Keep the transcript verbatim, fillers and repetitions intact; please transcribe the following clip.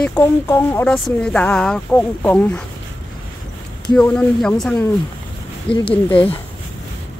꽁꽁 얼었습니다. 꽁꽁. 비 오는 영상 일기인데.